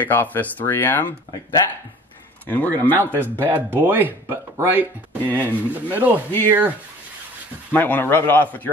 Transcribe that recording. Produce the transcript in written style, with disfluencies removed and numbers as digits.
Take off this 3M like that. And we're gonna mount this bad boy, but right in the middle here. Might wanna rub it off with your